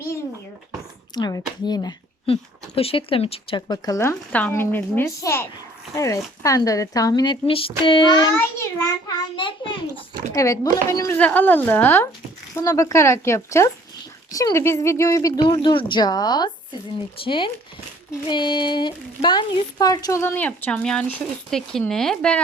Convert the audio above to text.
Bilmiyoruz. Evet, yine. Poşetle mi çıkacak bakalım tahminlerimiz. Poşet. Evet, ben de öyle tahmin etmiştim. Hayır, ben tahmin etmemiştim. Evet, bunu önümüze alalım. Buna bakarak yapacağız. Şimdi biz videoyu bir durduracağız sizin için. Ve ben 100 parça olanı yapacağım. Yani şu üsttekini.